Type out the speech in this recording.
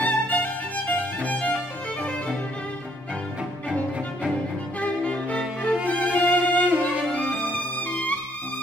(no speech)